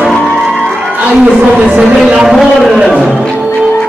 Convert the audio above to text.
Ahí es donde se ve el amor.